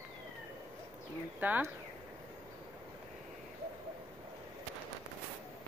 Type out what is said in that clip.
Tá?